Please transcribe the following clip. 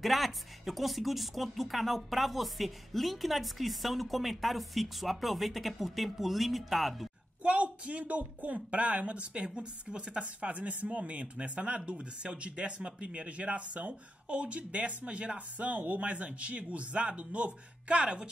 Grátis. Eu consegui o desconto do canal pra você. Link na descrição e no comentário fixo. Aproveita que é por tempo limitado. Qual Kindle comprar? É uma das perguntas que você está se fazendo nesse momento, né? Está na dúvida se é o de 11ª geração ou de 10ª geração, ou mais antigo, usado, novo. Cara, eu vou te